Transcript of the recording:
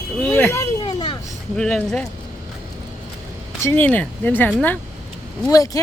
우에. 냄새나. 물 냄새? 진이는 냄새 안 나? 우액해?